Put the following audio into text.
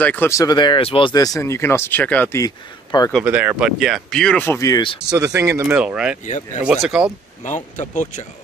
Cliffs over there, as well as this, and you can also check out the park over there. But yeah, beautiful views. So the thing in the middle, right? Yep. And what's it called? Mount Tapochau.